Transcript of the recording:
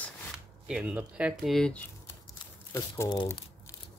In the package, let's pull.